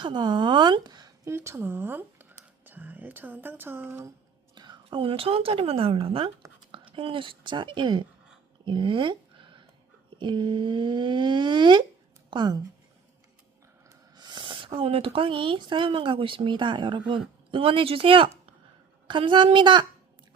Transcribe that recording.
1,000원, 1,000원. 자, 1,000원 당첨. 아, 오늘 1,000원짜리만 나올라나? 행운의 숫자 1, 1, 1, 꽝. 아, 오늘도 꽝이 쌓여만 가고 있습니다. 여러분, 응원해주세요. 감사합니다.